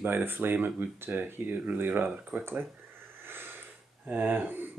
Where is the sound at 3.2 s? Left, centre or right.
Right.